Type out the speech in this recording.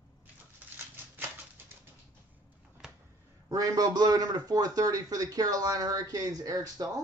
Rainbow blue, number to 430 for the Carolina Hurricanes, Eric Staal.